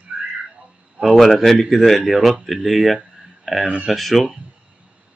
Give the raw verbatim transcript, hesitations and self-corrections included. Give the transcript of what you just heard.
فهو لغالي كده ال layer ات اللي هي آه، ما فيهاش شغل.